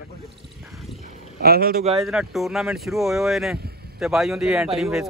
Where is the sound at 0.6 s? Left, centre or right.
Centre.